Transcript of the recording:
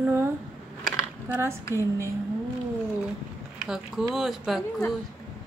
No, keras gini. Bagus, bagus.